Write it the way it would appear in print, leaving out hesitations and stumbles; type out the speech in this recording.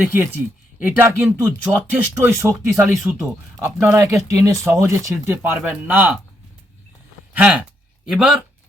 দেখিয়েছি, এটা কিন্তু যথেষ্টই শক্তিশালী সুতো, আপনারা একে টেনে সহজে ছিঁড়তে পারবেন না। হ্যাঁ, এবার